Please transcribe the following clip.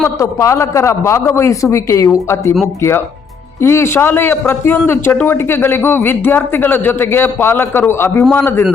ಮತ್ತು ಪಾಲಕರ ಭಾಗವಹಿಸುವಿಕೆಯು ಅತಿ ಮುಖ್ಯ. ಈ ಶಾಲೆಯ ಪ್ರತಿಯೊಂದು ಚಟುವಟಿಕೆಗಳಿಗೂ ವಿದ್ಯಾರ್ಥಿಗಳ ಜೊತೆಗೆ ಪಾಲಕರು ಅಭಿಮಾನದಿಂದ.